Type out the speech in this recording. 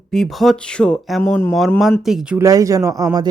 বীভৎস, এমন মর্মান্তিক জুলাই যেন আমাদের।